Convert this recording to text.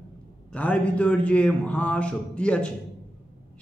তার ভিতর যে মহাশক্তি আছে।